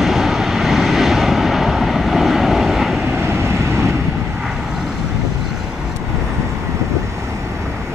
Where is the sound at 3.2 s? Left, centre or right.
Right.